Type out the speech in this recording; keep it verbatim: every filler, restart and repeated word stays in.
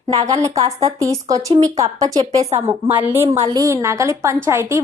నగల్ని కాస్త తీసుకొచ్చి మీకు అప్ప చెప్పేశాము. మళ్ళీ మళ్ళీ ఈ నగలి పంచాయతీ.